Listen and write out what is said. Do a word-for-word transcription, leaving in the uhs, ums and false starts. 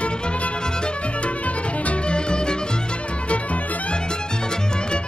(no speech)